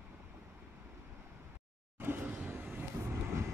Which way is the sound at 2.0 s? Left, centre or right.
Right.